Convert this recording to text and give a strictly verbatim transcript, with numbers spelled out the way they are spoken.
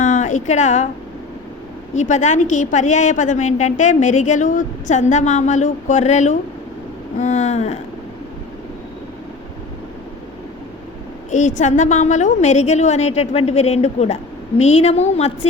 ఇక్కడ ఈ పదానికి పర్యాయ పదం ఏంటంటే మెరిగలు, చందమామలు, కొర్రెలు. ఈ చందమామలు, మెరిగలు అనేటటువంటివి రెండు కూడా. మీనము, మత్స్య.